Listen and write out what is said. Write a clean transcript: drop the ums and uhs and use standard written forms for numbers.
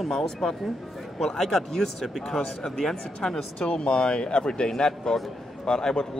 Mouse button. Well, I got used to it because the NC10 is still my everyday netbook, but I would